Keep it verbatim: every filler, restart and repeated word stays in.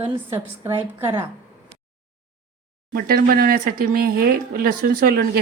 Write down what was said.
Subscribe करा. मटण बनवण्यासाठी मी हे लसूण सोलून घेतलं.